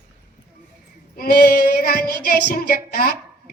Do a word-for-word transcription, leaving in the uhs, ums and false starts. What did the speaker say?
मी राणी Jaisingh Jagtap.